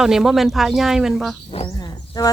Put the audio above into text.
นี่บ่แม่นพระใหญ่แม่นบ่ แม่นค่ะ แต่ว่า